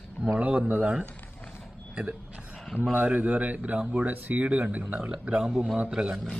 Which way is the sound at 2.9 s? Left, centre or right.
Right.